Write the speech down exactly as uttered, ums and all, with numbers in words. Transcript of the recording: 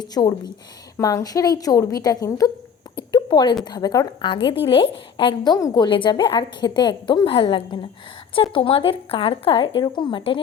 চর্বি, মাংসের এই চর্বিটা কিন্তু একটু পরে দিতে হবে, কারণ আগে দিলে একদম গলে যাবে আর খেতে একদম ভাল লাগবে না। আচ্ছা, তোমাদের কার কার এরকম মাটনের